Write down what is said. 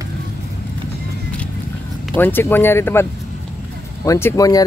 Oncik mau nyari tempat. Oncik mau nyari.